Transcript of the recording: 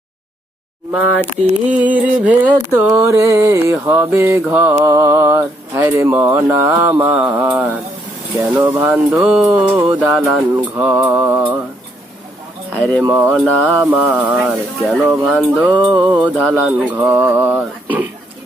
মাটির ভেতরে হবে ঘর, হায়রে মন আমার কেন বান্ধ দালান ঘর, হায়রে মন আমার কেন বান্ধ দালান ঘর।